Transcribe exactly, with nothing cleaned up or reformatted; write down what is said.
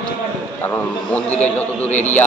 কারণ মন্দিরে যতদূর এরিয়া।